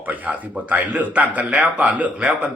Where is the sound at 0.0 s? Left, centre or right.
Right.